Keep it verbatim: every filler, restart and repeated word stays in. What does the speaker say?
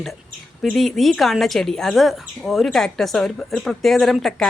അപ്പോൾ ഇത് ഈ കാണുന്ന ചെടി, അത് ഒരു കാക്ടസ്, ഒരു ഒരു പ്രത്യേകതരം.